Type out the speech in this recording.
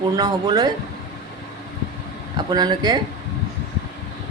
পূৰ্ণ হ'বলৈ আপোনালোকে।